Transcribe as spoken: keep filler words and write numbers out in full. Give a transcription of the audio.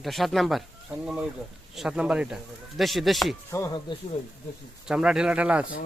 এটা সাত নাম্বার। সাত নম্বর এটা। সাত নাম্বার এটা দেশি, দেশি। হ্যাঁ হ্যাঁ দেশি ভাই, দেশি। চামড়া ঢেলা ঢেলা আছে।